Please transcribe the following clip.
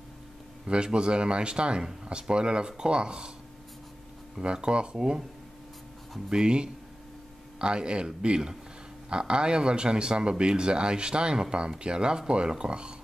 ויש בו זרם I2, אז פועל עליו כוח, והכוח הוא B IL, ביל. ה-I אבל שאני שם בביל זה I2 הפעם, כי עליו פועל הכוח.